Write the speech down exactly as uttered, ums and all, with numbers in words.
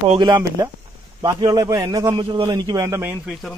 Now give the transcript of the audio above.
Fog ലാമ്പില്ല. ബാക്കിയുള്ള ഇപ്പോൾ എന്നെ സംബന്ധിച്ചിടത്തോളം എനിക്ക് വേണ്ട മെയിൻ ഫീച്ചർ.